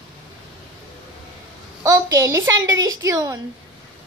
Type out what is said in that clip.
Okay, listen to this tune.